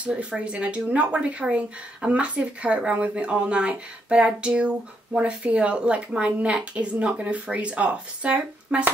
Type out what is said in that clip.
Absolutely freezing. I do not want to be carrying a massive coat around with me all night, but I do want to feel like my neck is not going to freeze off. So my